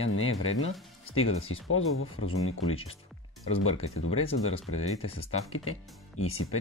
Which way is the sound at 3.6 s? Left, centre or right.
Left.